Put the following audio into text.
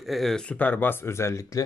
Süper bas özellikle.